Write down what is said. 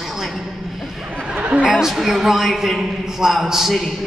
Smiling as we arrive in Cloud City.